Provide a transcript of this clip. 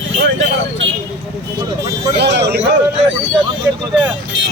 BJP ಗೆದ್ದಿದೆ.